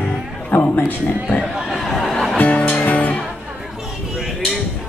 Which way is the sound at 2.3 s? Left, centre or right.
Left.